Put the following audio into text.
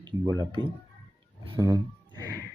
কি গোলাপি? হুম।